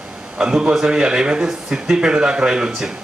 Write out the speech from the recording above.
అందుకోసమే ఇవాళ ఏమైతే సిద్దిపేట దాకా రైలు వచ్చింది.